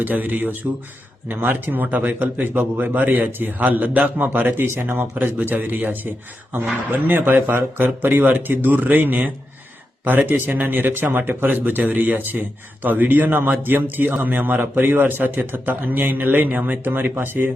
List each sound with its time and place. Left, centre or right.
0.0 s speech: right
4.3 s speech: right